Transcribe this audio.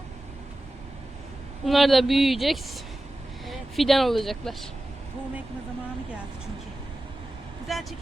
Bunlar da büyüyecek. Fidan olacaklar. Tohum ekme zamanı geldi çünkü. Güzel çekim.